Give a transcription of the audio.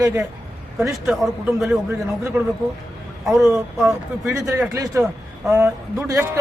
ಕನಿಷ್ಠ ಅವ್ರ ಕುಟುಂಬದಲ್ಲಿ ಒಬ್ಬರಿಗೆ ನೌಕರಿ ಕೊಡಬೇಕು. ಅವರು ಪೀಡಿತರಿಗೆ ಅಟ್ಲೀಸ್ಟ್ ದುಡ್ಡು ಎಷ್ಟು.